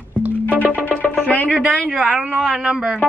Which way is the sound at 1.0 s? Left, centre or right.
Left.